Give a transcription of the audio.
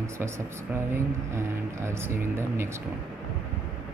Thanks for subscribing, and I'll see you in the next one.